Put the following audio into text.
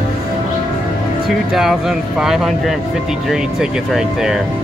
2,553 tickets right there.